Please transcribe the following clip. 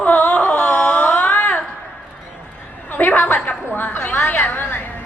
โห ของพี่พาขวัญกับหัว แต่ว่าไม่เป็นไร